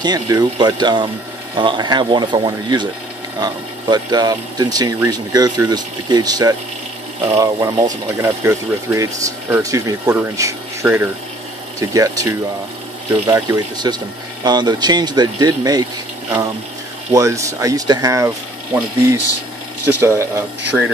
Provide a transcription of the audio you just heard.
Can't do, but I have one if I want to use it. But didn't see any reason to go through the gauge set when I'm ultimately going to have to go through a 3/8, or excuse me, a 1/4 inch Schrader to get to evacuate the system. The change that I did make was I used to have one of these. It's just a Schrader.